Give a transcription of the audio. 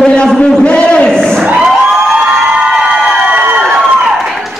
De las mujeres.